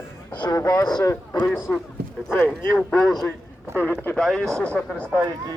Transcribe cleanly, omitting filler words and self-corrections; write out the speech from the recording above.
Що ваше присуд – це гнів Божий, хто відкидає Ісуса Христа, який